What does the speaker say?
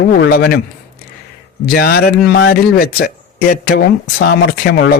അറിവുള്ളവനും ജാരന്മാരിൽ വെച്ച് ഏറ്റവും സാമർഥ്യമുള്ളവനുമാണ്.